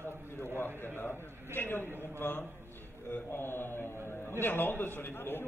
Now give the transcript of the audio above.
30 000 euros Arqana, gagnant de groupe 1 en Irlande sur l'hippodrome.